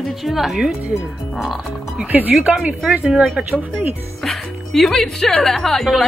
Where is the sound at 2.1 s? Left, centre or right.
Right.